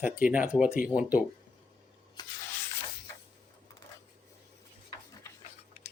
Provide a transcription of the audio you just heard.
saccena suvatthi hotu.